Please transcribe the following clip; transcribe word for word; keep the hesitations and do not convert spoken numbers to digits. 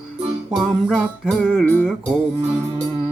ความรักเธอเหลือคม